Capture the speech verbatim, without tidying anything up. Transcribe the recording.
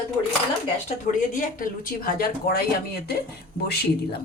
ধরিয়ে দিলাম, গ্যাসটা ধরিয়ে দিয়ে একটা লুচি ভাজার কড়াই আমি এতে বসিয়ে দিলাম।